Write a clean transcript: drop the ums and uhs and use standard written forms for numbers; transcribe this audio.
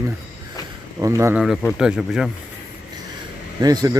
Onlarla röportaj yapacağım. Neyse.